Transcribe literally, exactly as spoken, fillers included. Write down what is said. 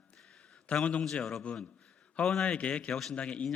당원 동지 여러분, 허은아에게 개혁신당의 이 년